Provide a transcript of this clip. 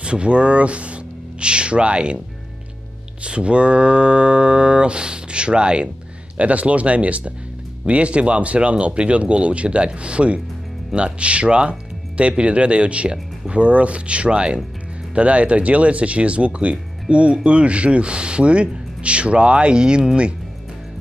It's worth trying. It's worth trying. Это сложное место. Если вам все равно придет в голову читать ф на чра, т перед р дает ч. Worth trying. Тогда это делается через звук и. У, и, ж, ф, trying.